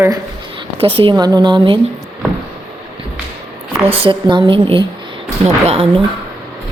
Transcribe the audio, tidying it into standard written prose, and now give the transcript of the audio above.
Kasi yung ano namin, faucet namin eh, nag-ano.